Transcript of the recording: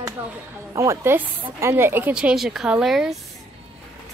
I want this, and it can change the colors.